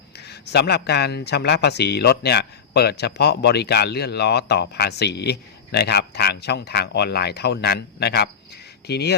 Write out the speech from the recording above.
สำหรับการชำระภาษีรถเนี่ยเปิดเฉพาะบริการเลื่อนล้อต่อภาษีนะครับทางช่องทางออนไลน์เท่านั้นนะครับ ทีนี้